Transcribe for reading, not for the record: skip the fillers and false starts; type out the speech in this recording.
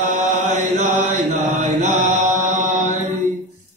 Lai, lai, lai.